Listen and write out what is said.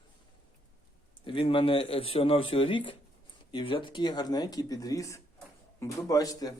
Він в мене всього-навсього рік і вже такий гарненький підріс. Буду бачити.